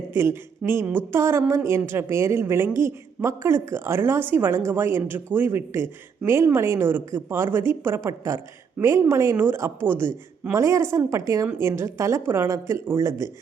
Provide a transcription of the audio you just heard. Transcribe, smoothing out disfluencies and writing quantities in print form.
நீ முத்தாரம்மன் என்ற பெயரில் விளங்கி மக்களுக்கு அருளாசி வழங்குவாய் என்று கூறிவிட்டு மேல்மலையனூருக்கு பார்வதி புறப்பட்டார். மேல்மலையனூர் அப்போது மலையரசன் பட்டினம் என்று தல புராணத்தில் உள்ளது.